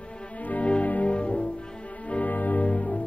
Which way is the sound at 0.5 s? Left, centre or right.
Left.